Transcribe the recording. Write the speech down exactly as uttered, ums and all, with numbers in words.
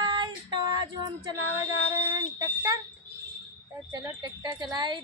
तो आज हम चलावे जा रहे हैं ट्रैक्टर। तो चलो ट्रैक्टर चलाए।